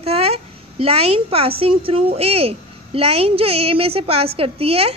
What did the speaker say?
लिखा है line passing through A, line जो ए में से पास करती है।